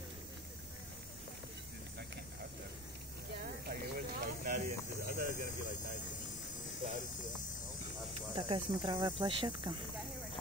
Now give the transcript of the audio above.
Такая смотровая площадка.